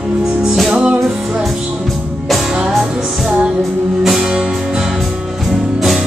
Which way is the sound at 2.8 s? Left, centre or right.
Centre.